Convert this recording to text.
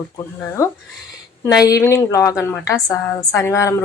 కోరుకుంటున్నాను. నా evening blog అనమాట. శనివారం.